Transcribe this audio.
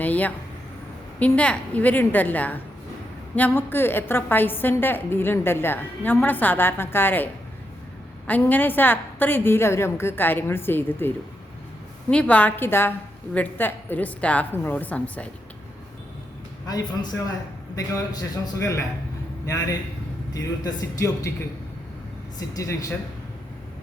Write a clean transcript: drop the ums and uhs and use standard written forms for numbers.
വിനയം. പിന്നെ ഇവരുണ്ടല്ലോ, നമുക്ക് എത്ര പൈസന്റെ ഇതിലുണ്ടല്ലോ, നമ്മളെ സാധാരണക്കാരെ അങ്ങനെ വെച്ചാൽ അത്ര ഇതിൽ അവർ നമുക്ക് കാര്യങ്ങൾ ചെയ്തു തരും. ഇനി ബാക്കി ഇതാ ഇവിടുത്തെ ഒരു സ്റ്റാഫ് നിങ്ങളോട് സംസാരിക്കും. ഹായ് ഫ്രണ്ട്സുകളെ, എന്തൊക്കെ വിശേഷം? സുഖമല്ലേ? ഞാൻ തിരൂരത്തെ city optic, city junction.